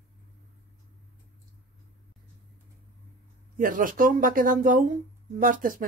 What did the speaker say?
Y el roscón va quedando aún más desmenuzado.